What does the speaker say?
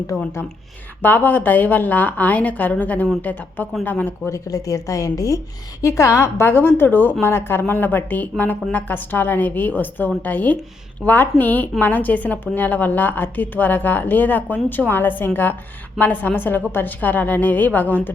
ఉంటాం. బాబా దయ వల్ల ఆయన కరుణగానే ఉంటే తప్పకుండా మన కోరికలు తీరుతాయండి. ఇక భగవంతుడు మన కర్మలను బట్టి మనకున్న కష్టాలు అనేవి వస్తూ ఉంటాయి. వాటిని మనం చేసిన పుణ్యాల వల్ల అతి త్వరగా లేదా కొంచెం ఆలస్యంగా మన సమస్యలకు పరిష్కారాలు అనేవి భగవంతుడు.